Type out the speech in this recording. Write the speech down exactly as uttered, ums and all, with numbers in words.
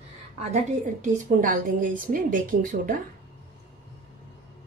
आधा T, teaspoon डाल देंगे इसमें बेकिंग सोडा।